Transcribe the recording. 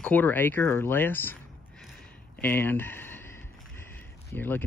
Quarter acre or less, and you're looking.